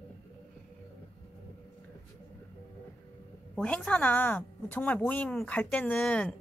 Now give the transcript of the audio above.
뭐 행사나 정말 모임 갈 때는.